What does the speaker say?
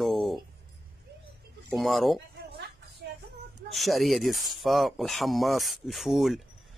و marron، الشعرية ديال السفه، الحماص، الفول.